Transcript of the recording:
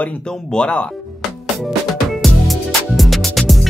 Então bora lá!